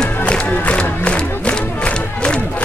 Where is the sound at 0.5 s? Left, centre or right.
Left.